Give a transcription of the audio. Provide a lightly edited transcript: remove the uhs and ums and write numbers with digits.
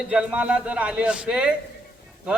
जन्माला जर आले असते.